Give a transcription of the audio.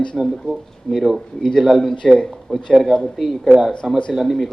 ఇచ్చినందుకు. మీరు ఈ జిల్లాల నుంచే వచ్చారు కాబట్టి ఇక్కడ సమస్యలన్నీ మీకు.